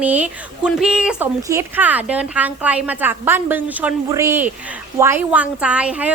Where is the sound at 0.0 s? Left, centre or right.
Centre.